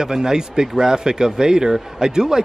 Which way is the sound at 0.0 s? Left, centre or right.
Right.